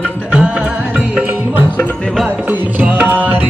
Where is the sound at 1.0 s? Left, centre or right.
Right.